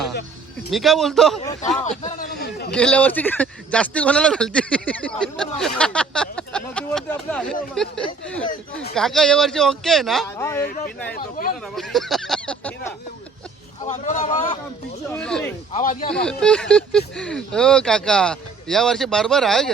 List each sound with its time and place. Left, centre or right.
0.7 s speech: centre
1.4 s speech: centre
2.7 s speech: centre
11.1 s speech: left
11.7 s speech: centre
13.8 s speech: centre
15.1 s speech: centre
15.7 s speech: left
16.1 s speech: centre